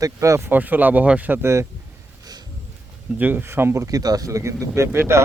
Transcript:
প্রত্যেকটা ফসল আবহাওয়ার সাথে সম্পর্কিত আসলে, কিন্তু পেঁপেটা।